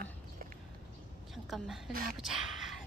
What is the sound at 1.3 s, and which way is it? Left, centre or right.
Speech, centre.